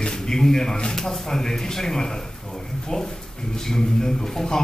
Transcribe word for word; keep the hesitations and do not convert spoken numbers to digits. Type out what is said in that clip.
미국 내 많은 힙합 스타들의 피처링을 또 했고 그리고 지금 있는 그 포카운.